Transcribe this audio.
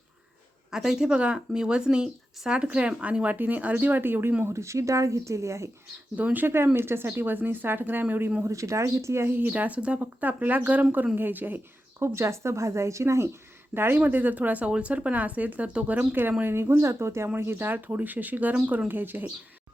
आता इथे बघा, मी वजनी 60 ग्रॅम आणि वाटीने अर्धी वाटी एवढी मोहरीची डाळ घेतलेली आहे. 200 ग्रॅम मिरच्यासाठी वजनी 60 ग्रॅम एवढी मोहरीची डाळ घेतली आहे. ही डाळसुद्धा फक्त आपल्याला गरम करून घ्यायची आहे, खूप जास्त भाजायची नाही. डाळीमध्ये जर थोडासा ओलसरपणा असेल तर तो गरम केल्यामुळे निघून जातो, त्यामुळे ही डाळ थोडीशी अशी गरम करून घ्यायची आहे.